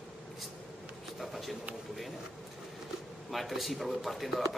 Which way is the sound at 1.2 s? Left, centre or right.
Centre.